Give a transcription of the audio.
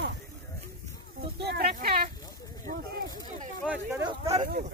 Tutu, pra cá. Cadê os caras?